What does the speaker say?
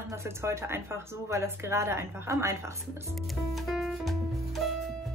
Machen das jetzt heute einfach so, weil das gerade einfach am einfachsten ist.